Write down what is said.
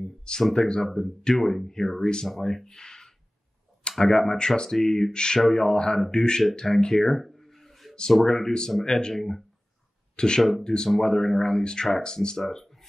Some things I've been doing here recently. I got my trusty show y'all how to do shit tank here. So we're going to do some edging to do some weathering around these tracks and stuff.